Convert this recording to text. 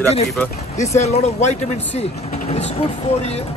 That, people. This has a lot of vitamin C. It's good for you.